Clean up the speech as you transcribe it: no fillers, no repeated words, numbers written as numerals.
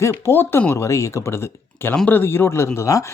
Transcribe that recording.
போத்தனூர் வரை இயக்கப்படுது. கிளம்புறது ஈரோட்டில் இருந்து தான்.